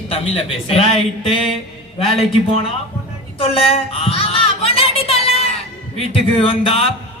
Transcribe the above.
தமிழ்ல பேசு. ரைட்டு. வேலைக்கு போனா பொண்டாட்டி தொல்லை. ஆமா, பொண்டாட்டி தொல்லை. வீட்டுக்கு வந்தா.